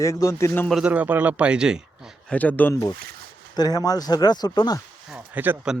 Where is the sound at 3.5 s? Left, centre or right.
Left.